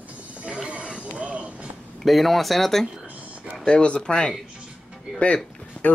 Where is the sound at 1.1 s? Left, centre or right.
Right.